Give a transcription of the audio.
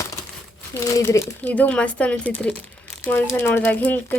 ಇದ್ರಿ. ಇದು ಮಸ್ತ್ ಅನಿಸಿತ್ರಿ ಒಂದ್ಸಲ ನೋಡಿದಾಗ ಹಿಂಗೆ.